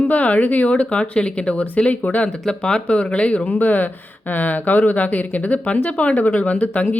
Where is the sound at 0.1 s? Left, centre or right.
Left.